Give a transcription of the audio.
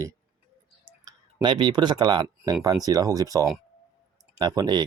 ในปีพุทธศักราช 1462 นายพลเอก